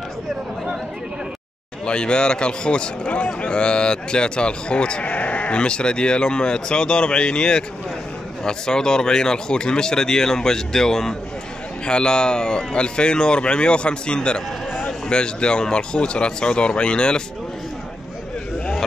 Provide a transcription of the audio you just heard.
الله يبارك الخوت. ثلاثة الخوت المشرة ديالهم 49 ياك، 49 الخوت المشرة ديالهم باش داوهم بحال 2450 درهم باش داوهم الخوت، راه 49,000.